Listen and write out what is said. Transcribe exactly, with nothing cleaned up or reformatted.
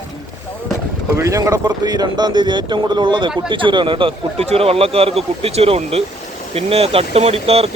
അപ്പോൾ വിഴിഞ്ഞം കടപ്പുറത്ത് ഈ രണ്ടാം തീയതി ഏറ്റവും കൂടുതലുള്ളത് കുട്ടിച്ചൂരാണ് കേട്ടോ. കുട്ടിച്ചൂര വള്ളക്കാർക്ക് കുട്ടിച്ചൂര ഉണ്ട്. പിന്നെ തട്ടുമടിക്കാർക്ക്.